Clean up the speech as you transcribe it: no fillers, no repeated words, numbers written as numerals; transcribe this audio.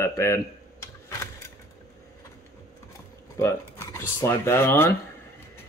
That bad. But just slide that on.